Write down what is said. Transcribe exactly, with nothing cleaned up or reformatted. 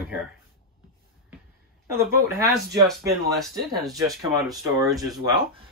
Here. Now the boat has just been listed and has just come out of storage as well.